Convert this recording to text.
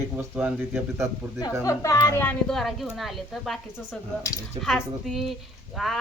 एक वस्तू आणली ती आपली तात्पुरती काम. फक्त आरी आणि दोरा घेऊन आले तर बाकीचं सगळं चप्पल हस्ती.